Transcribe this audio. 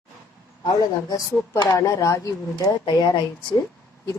அவ்வளோதாங்க, சூப்பரான ராகி உருண்டை தயாராகிடுச்சு. இது.